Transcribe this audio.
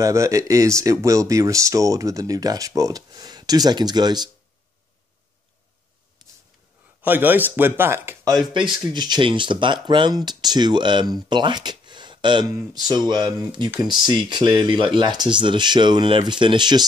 Whatever it is, it will be restored with the new dashboard. 2 seconds, guys. Hi guys, we're back. I've basically just changed the background to black, so you can see clearly like letters that are shown and everything. It's just